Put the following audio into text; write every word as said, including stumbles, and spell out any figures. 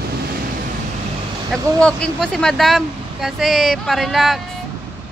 Nag-walking po si Madam kasi pa-relax.